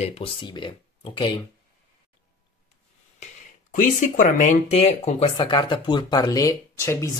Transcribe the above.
Del possibile, ok? Qui sicuramente con questa carta Pour Parler c'è bisogno.